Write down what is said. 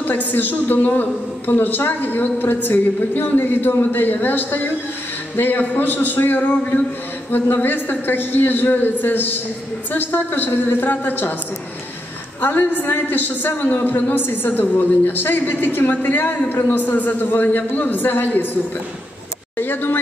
Так сижу по ночах і от працюю, бо днем невідомо, де я вештаю, де я ходжу, що я роблю. От на виставках їжджу, це ж також витрата часу. Але ви знаєте, що це воно приносить задоволення. Ще якби тільки матеріально приносило задоволення, було б взагалі супер. Я думаю,